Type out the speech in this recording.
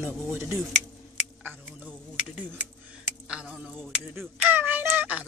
Know what to do. I don't know what to do. I don't know what to do. All right now. I